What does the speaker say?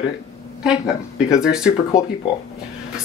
tag them because they're super cool people.